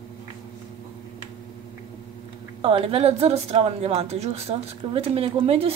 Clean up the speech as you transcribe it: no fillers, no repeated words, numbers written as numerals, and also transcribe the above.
Oh, a livello 0 si trovano i diamanti, giusto? Scrivetemi nei commenti.